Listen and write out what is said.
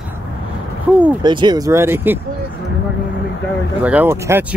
Whew, AJ was ready. He's like, I will catch you.